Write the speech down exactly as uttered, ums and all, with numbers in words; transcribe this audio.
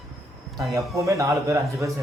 நாங்கள் எப்போவுமே நாலு பேர் அஞ்சு பேர்.